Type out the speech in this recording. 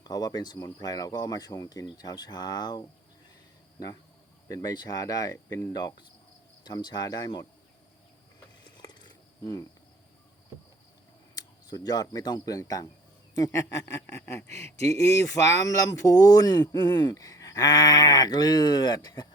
เขาว่าเป็นสมุนไพรเราก็เอามาชงกินเช้าๆนะเป็นใบชาได้เป็นดอก ทำชาได้หมด สุดยอดไม่ต้องเปลืองตังค์ ทีอีฟาร์มลำพูน หากเลือด